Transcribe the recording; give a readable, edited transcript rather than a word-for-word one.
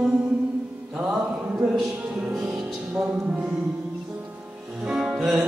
Darüber spricht man nicht.